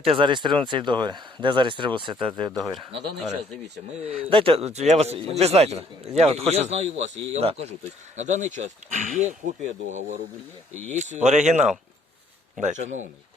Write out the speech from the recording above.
Де зареєстрований цей договір? Де зареєструвався цей договір? На даний час, дивіться, ми. Дайте, я вас, ви знаєте, я от хочу. Я знаю вас, і я вам кажу. Тобто, на даний час є копія договору, є Оригінал. Дайте. Шановний.